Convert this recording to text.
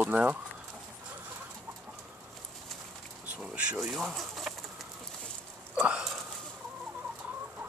Now. Just want to show you.